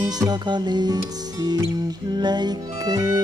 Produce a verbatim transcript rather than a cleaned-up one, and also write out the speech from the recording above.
Aga leidsin läike.